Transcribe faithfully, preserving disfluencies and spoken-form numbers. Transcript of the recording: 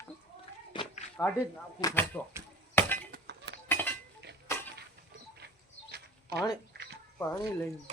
કાઢી જ નાખું થતો. પાણી પાણી લઈ.